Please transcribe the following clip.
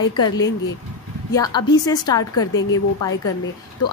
कर लेंगे या अभी से स्टार्ट कर देंगे वो उपाय करने, तो।